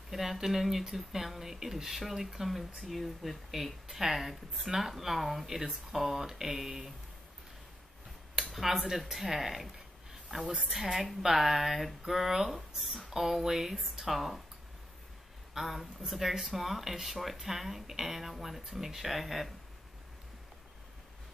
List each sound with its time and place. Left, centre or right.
0.1 s speech: centre
8.4 s speech: centre
15.5 s speech: centre